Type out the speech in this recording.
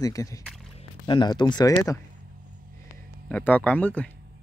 Nó nở tung sới hết rồi, nở to quá mức rồi.